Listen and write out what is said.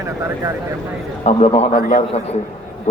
আমরা মহান আল্লাহর কাছে।